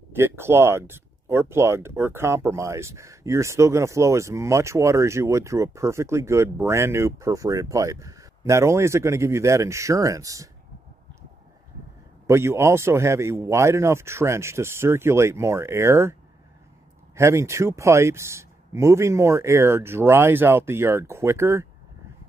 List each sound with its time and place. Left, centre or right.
0.1 s speech: centre
12.3 s speech: centre